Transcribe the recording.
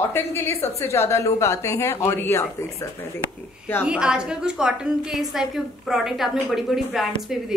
Cotton के लिए सबसे ज्यादा लोग आते हैं और ये आप देख सकते हैं, देखिए क्या ये आजकल कुछ कॉटन के इस टाइप के प्रोडक्ट आपने बड़ी बड़ी ब्रांड्स पे भी।